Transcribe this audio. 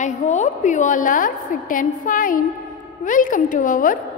I hope you all are fit and fine. Welcome to our